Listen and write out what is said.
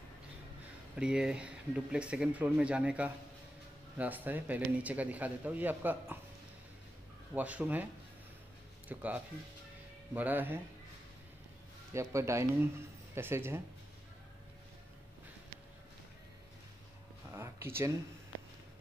और ये duplex second floor में जाने का रास्ता है। पहले नीचे का दिखा देता हूँ। ये आपका वॉशरूम है जो काफ़ी बड़ा है। ये आपका डाइनिंग पैसेज है, किचन।